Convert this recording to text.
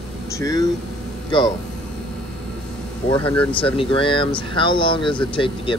2, go. 470 grams. How long does it take to get